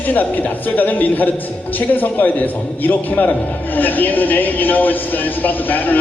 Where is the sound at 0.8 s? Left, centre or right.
Left.